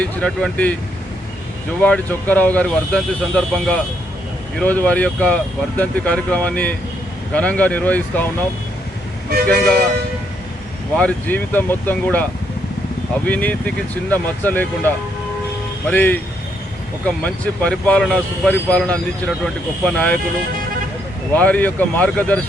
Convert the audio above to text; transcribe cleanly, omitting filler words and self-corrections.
ఇచ్చినటువంటి జువ్వాడి చొక్కారావు గారి వర్ధంతి సందర్భంగా ఈరోజు వారి యొక్క వర్ధంతి కార్యక్రమాన్ని ఘనంగా నిర్వహిస్తూ ఉన్నాం. ముఖ్యంగా వారి జీవితం మొత్తం కూడా అవినీతికి చిన్న మచ్చ లేకుండా మరి ఒక మంచి పరిపాలన, సుపరిపాలన అందించినటువంటి గొప్ప నాయకులు. వారి యొక్క మార్గదర్శ.